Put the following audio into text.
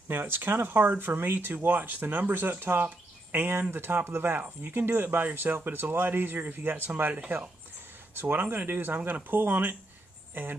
Now it's kind of hard for me to watch the numbers up top and the top of the valve. You can do it by yourself, but it's a lot easier if you got somebody to help. So what I'm going to do is I'm going to pull on it and